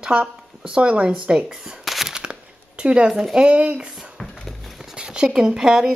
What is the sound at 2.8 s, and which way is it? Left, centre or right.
Speech, right.